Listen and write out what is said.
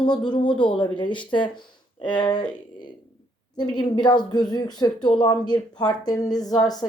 Durumu da olabilir. İşte ne bileyim biraz gözü yüksekte olan bir partneriniz varsa.